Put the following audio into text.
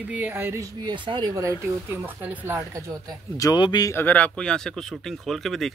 भी है, आयरिश भी है, सारी वैरायटी होती है मुख्तलिफ लाट का जो होता है। जो भी अगर आपको यहाँ से कुछ सूटिंग खोल के भी।